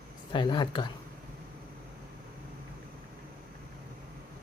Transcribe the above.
ใส่รหัสก่อน